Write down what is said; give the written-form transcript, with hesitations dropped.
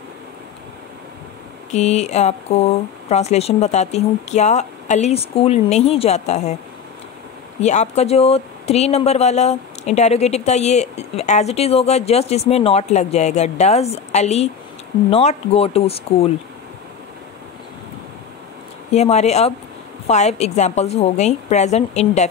की आपको ट्रांसलेशन बताती हूँ। क्या अली स्कूल नहीं जाता है? ये आपका जो 3 नंबर वाला इंटेरोगेटिव था, ये as it is होगा, जस्ट इसमें नॉट लग जाएगा। Does Ali not go to school? ये हमारे अब 5 एग्जाम्पल्स हो गई प्रेजेंट।